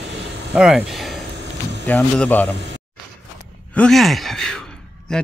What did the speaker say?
All right, down to the bottom. Okay, that